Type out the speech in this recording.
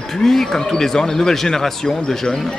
Puis, comme tous les ans, la nouvelle génération de jeunes.